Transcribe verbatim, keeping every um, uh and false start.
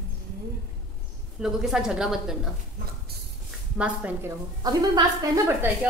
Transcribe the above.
लोगों के साथ झगड़ा मत करना, मास्क पहन के रहो। अभी मैं मास्क पहनना पड़ता है क्या?